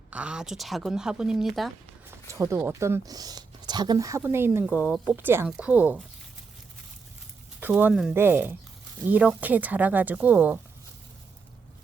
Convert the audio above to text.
아주 작은 화분입니다. 저도 어떤 작은 화분에 있는 거 뽑지 않고 두었는데 이렇게 자라가지고.